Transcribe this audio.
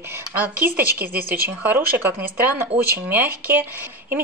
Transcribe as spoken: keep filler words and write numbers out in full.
А кисточки здесь очень хорошие, как ни странно, очень мягкие. И